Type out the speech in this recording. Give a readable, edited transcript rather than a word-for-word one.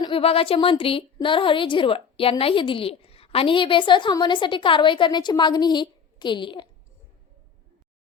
विभागाचे मंत्री नरहरी झिरवळ यांनाही दिली आहे आणि ही भेसळ थांबवण्यासाठी कारवाई करण्याची मागणीही केली आहे.